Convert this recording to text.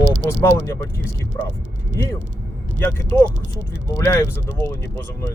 Позбавлення батьківських прав. І як ітог, суд відмовляє в задоволенні позовної.